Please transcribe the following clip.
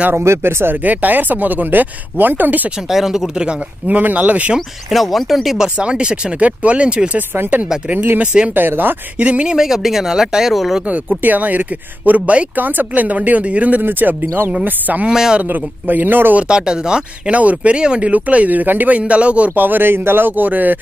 ரொம்பவே பெருசாக இருக்குது. டயர்ஸை முத கொண்டு 120 செக்ஷன் டயர் வந்து கொடுத்துருக்காங்க. உண்மையுமே நல்ல விஷயம். ஏன்னா 120/70 செக்ஷனுக்கு 12 inch wheel size front and back ரெண்டுலையுமே same tyre தான். இது மினி பைக் அப்படிங்கிறனால டயர் ஓரளவுக்கு குட்டியாக தான் இருக்குது. ஒரு பைக் கான்செப்டில் இந்த வண்டி வந்து இருந்திருந்துச்சு அப்படின்னா உண்மையுமே செம்மையாக இருந்திருக்கும். என்னோட ஒரு தாட் அதுதான். ஏன்னா ஒரு பெரிய வண்டி லுக்கில் இது கண்டிப்பாக இந்த அளவுக்கு ஒரு பவர், இந்த அளவுக்கு ஒரு